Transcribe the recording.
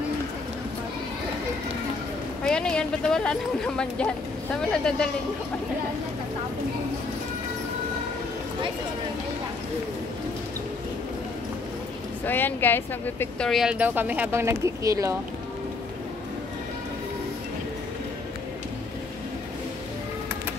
Ay, ano yan? Ba't wala nang naman dyan? Saan mo nadadalhin yung ano? So, ayan guys, magpipictorial daw kami habang nagkikilo.